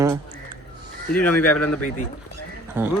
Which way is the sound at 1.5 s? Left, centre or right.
Left.